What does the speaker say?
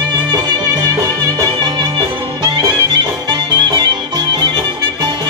(no speech)